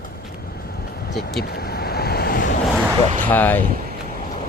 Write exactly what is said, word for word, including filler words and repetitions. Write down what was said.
เจ๊กิบ อยู่เกาะไทย